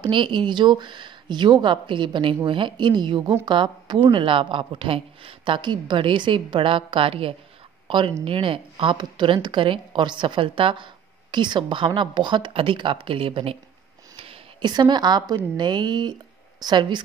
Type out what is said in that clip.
अपने ये जो योग आपके लिए बने हुए हैं, इन योगों का पूर्ण लाभ आप उठाएं ताकि बड़े से बड़ा कार्य और निर्णय आप तुरंत करें और सफलता की संभावना बहुत अधिक आपके लिए बने। इस समय आप नई सर्विस।